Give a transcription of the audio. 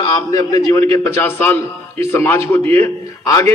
आपने अपने जीवन के 50 साल इस समाज को दिए। आगे।